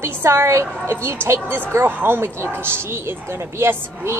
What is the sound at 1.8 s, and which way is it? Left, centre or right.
Speech, right.